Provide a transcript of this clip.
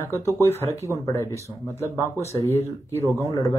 का तो कोई फर्क ही कोन पड़े बिसु, मतलब बाको शरीर की रोगों लड़वा।